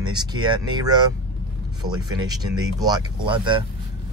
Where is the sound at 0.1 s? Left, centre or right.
Centre.